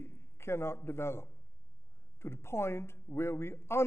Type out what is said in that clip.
cannot develop to the point where we